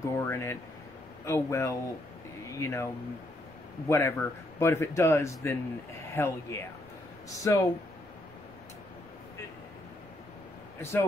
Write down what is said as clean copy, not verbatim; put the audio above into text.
Gore in it, oh well, you know, whatever. But if it does, then hell yeah. So